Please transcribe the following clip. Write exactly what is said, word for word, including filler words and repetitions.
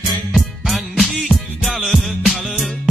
I need a dollar, dollar.